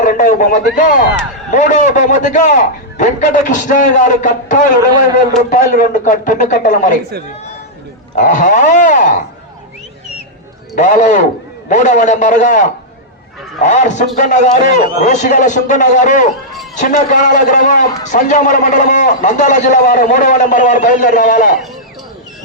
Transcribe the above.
రెండవ బహుమతిగా, మూడవ బహుమతిగా వెంకట కృష్ణయ్య గారి కట్ట 20,000 రూపాయలు రెండు పెన్ను కట్టలు మరి. ఆహా, బాలు మూడవ నెంబరుగా are Sunkanna గారు, రోషిగల సుంకన్న గారు, చిన్న కానాల గ్రామం, సంజామల మండలము, నంద్యాల జిల్లా వారు మూడవ నెంబర్ వారు బయలుదేరి రావాలా.